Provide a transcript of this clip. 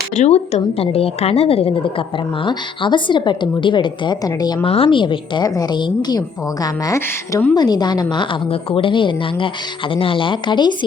ரூத்தும் தன்னுடைய கணவர் இருந்ததுக்கு அப்புறமா அவசரப்பட்டு முடிவெடுத்து தன்னுடைய மாமியை விட்டு வேற எங்கேயும் போகாமல் ரொம்ப நிதானமாக அவங்க கூடவே இருந்தாங்க. அதனால் கடைசி.